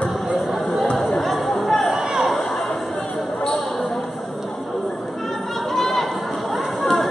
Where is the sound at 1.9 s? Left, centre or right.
Centre.